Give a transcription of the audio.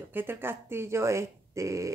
Que este el castillo.